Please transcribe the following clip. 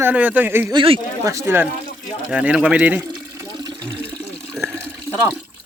Ano yan to? Uy, uy, uy, pastilan. Yan, inom kami din eh. Sarap.